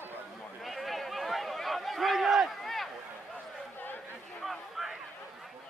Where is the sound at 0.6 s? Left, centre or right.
Centre.